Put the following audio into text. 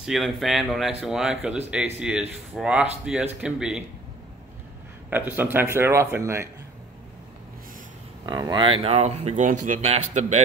Ceiling fan, don't ask me why, because this AC is frosty as can be. I have to sometimes shut it off at night. All right, now we go into the master bed.